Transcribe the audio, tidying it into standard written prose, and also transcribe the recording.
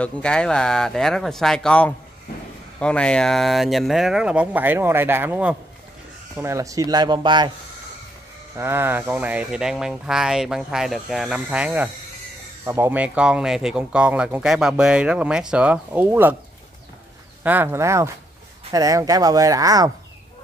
Được cái là đẻ rất là sai con. Con này nhìn thấy nó rất là bóng bẩy đúng không, đầy đạm đúng không? Con này là Silai Bombay. Con này thì đang mang thai được 5 tháng rồi. Và bộ mẹ con này thì con là con cái 3B rất là mát sữa, ú lực. Ha, mình thấy không? Thấy đẻ con cái 3B đã không?